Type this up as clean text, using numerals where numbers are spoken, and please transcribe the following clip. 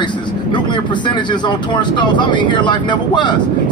Nuclear percentages on torn stoves. I mean, here life never was.